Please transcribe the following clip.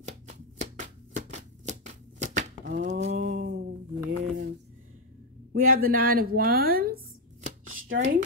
Oh, yeah. We have the Nine of Wands, Strength.